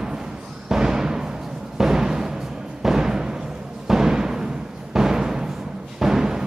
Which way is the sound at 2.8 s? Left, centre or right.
Centre.